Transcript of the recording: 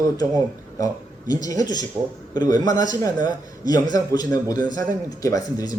조금 인지해 주시고, 그리고 웬만하시면은 이 영상 보시는 모든 사장님께 말씀드리지만.